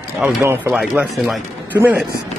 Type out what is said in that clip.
I was gone for like less than like 2 minutes.